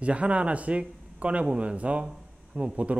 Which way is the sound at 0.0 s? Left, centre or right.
Right.